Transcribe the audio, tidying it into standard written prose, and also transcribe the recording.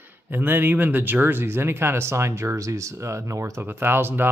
And then even the jerseys, any kind of signed jerseys north of $1,000.